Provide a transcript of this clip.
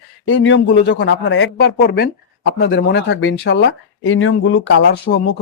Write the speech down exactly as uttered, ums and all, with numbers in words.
এই নিয়মগুলো যখন আপনারা একবার পড়বেন আপনাদের মনে থাকবে ইনশাল্লাহ। এই নিয়মগুলো কালার সহ মুখ।